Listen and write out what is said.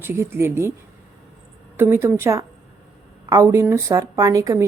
घेतलेली. तुम्ही तुमच्या आवडीनुसार पाणी कमी.